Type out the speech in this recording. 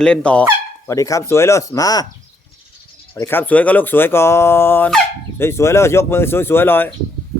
เล่นต่อสวัสดีครับสวยเลยมา สวัสดีครับสวยก็ลูกสวยก่อนสวยๆแล้วยกมือสวยๆเลย